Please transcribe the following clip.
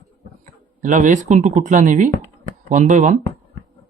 ఇలా వేసుకుంటూ కుట్లు అనేవి 1 by 1.